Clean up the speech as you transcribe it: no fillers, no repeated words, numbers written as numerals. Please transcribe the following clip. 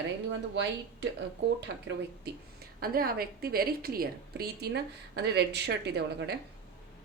ಇಲ್ಲಿ ಒಂದು white coat ಹಾಕಿರೋ ವ್ಯಕ್ತಿ, ಅಂದರೆ ಆ ವ್ಯಕ್ತಿ ವೆರಿ ಕ್ಲಿಯರ್ ಪ್ರೀತಿನ, ಅಂದರೆ ರೆಡ್ ಶರ್ಟ್ ಇದೆ ಒಳಗಡೆ.